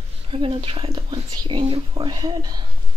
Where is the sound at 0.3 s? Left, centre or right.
Right.